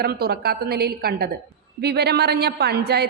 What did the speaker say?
തുറക്കാത്ത നിലയിൽ കണ്ടത്. വിവരമറിഞ്ഞ പഞ്ചായത്ത്.